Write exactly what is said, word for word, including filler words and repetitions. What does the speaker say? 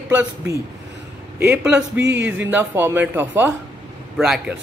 Plus B. A plus B is in the format of a bracket.